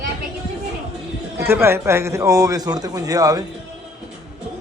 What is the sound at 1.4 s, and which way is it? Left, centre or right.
A man's voice, centre.